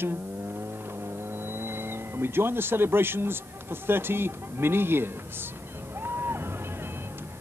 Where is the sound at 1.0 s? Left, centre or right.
Right.